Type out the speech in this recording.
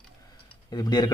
இது இப்படி இருக்கு.